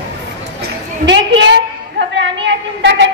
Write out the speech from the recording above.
देखिए, घबराने या चिंता करने।